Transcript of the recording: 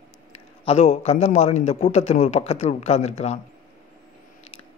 அதோ கந்தன்மாறன் இந்த கூட்டத்தின் ஒரு பக்கத்தில் உட்கார்ந்திருக்கிறான்.